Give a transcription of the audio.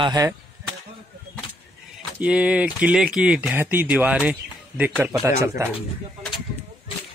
है। ये किले की ढहती दीवारें देखकर पता चलता है।